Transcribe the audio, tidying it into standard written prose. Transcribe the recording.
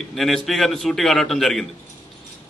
నేను ఎస్పీ గారిని సూటిగా అడగటం జరిగింది.